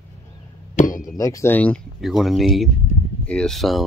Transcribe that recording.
And the next thing you're going to need is some